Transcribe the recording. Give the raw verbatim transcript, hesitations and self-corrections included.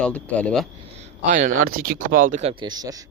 Aldık galiba. Aynen, artı iki kupa aldık arkadaşlar.